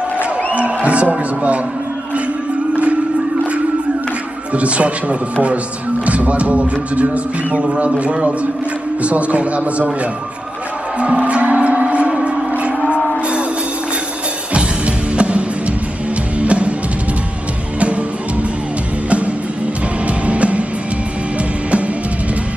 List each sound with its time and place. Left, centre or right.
0.6 s music: right
1.1 s speech: right
2.7 s music: right
4.6 s speech: right
11.1 s music: right
14.5 s music: right
20.1 s music: right
21.6 s music: right